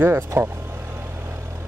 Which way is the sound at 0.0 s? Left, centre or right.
Right.